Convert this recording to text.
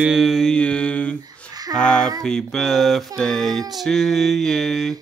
You. Happy birthday to you.